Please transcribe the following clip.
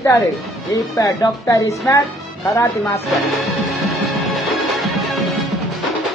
இப்ப doctor Ismail karate master.